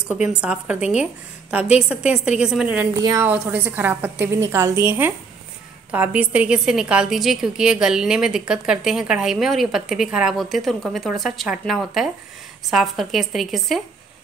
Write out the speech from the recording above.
इसको भी हम साफ़ कर देंगे। तो आप देख सकते हैं इस तरीके से मैंने डंडियाँ और थोड़े से ख़राब पत्ते भी निकाल दिए हैं। तो आप भी इस तरीके से निकाल दीजिए, क्योंकि ये गलने में दिक्कत करते हैं कढ़ाई में और ये पत्ते भी ख़राब होते हैं, तो उनको हमें थोड़ा सा छांटना होता है साफ़ करके इस तरीके से।